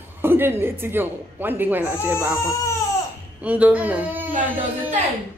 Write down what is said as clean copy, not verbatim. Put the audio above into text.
Oge na-eti gị nwanne gị nwaanyị na-achọ ebe akwa. Ndo nna. Na there was a time.